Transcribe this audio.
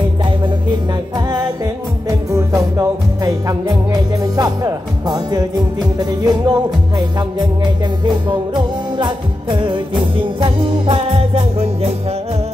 ใจมันต้องคิดหนักแพ้เต็มเต็มพูดตรงๆให้ทำยังไงใจมันชอบเธอขอเจอจริงๆแต่ได้ยืนงงให้ทำยังไงใจมันถึงคงหลงรักเธอจริงๆฉันแพ้ช่างคนอย่างเธอ